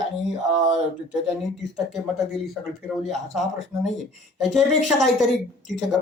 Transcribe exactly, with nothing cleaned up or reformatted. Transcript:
आणि अं, ते- त्यांनी तीस टक्के मतं दिली, सगळी फिरवली, असा हा प्रश्न नाही आहे. याच्यापेक्षा काहीतरी तिथे.